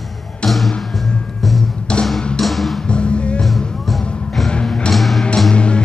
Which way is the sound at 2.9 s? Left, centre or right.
Left.